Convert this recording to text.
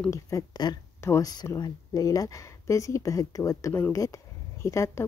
እንዲፈጠር ተወስኗል ይላል። በዚህ በህገ ወጥ መንገድ የታጠቁ።